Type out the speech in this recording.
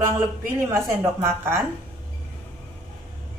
Kurang lebih 5 sendok makan.